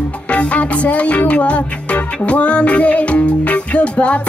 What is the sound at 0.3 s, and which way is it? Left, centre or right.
Music, left.